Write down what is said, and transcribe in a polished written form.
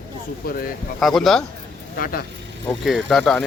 Super आहे. हा कोणता? टाटा. ओके, टाटा. आणि